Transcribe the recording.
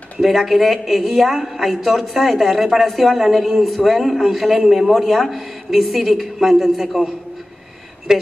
Berak ere egia, aitortza eta erreparazioan lan egin zuen Angelen memoria bizirik mantentzeko.